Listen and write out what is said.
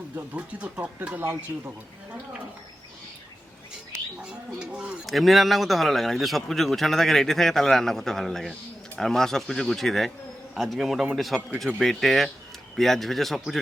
ধরছি তো টকটকে লাল ছিল তখন। এমনি রান্না করতে ভালো লাগে না, যদি সব কিছু গোছানো থাকে, রেডি থাকে, তাহলে রান্না করতে ভালো লাগে। আর মা সব কিছু গুছিয়ে দেয়। আজকে মোটামুটি সব কিছু বেটে পেঁয়াজ ভেজে সব কিছু।